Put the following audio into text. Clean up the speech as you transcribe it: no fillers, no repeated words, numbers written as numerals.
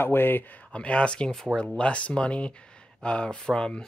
That way I'm asking for less money from